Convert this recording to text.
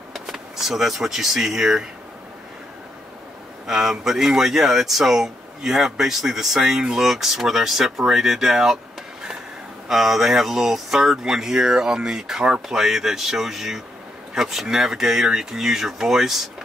So that's what you see here. But anyway, yeah, so you have basically the same looks where they're separated out. They have a little third one here on the CarPlay that shows you, helps you navigate, or you can use your voice.